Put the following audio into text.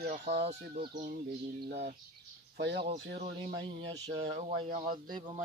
يحاسبكم به الله فيغفر لمن يشاء ويعذب.